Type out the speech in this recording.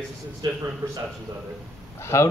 It's different perceptions of it. How